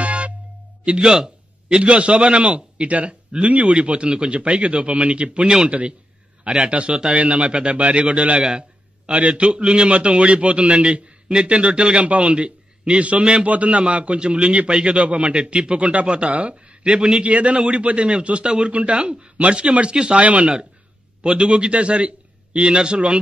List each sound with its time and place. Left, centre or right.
0.0 s music: right
0.8 s a man's voice: right
16.8 s a man's voice: centre
17.2 s a man's voice: right